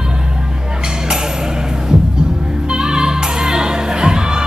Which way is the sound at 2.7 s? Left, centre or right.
Right.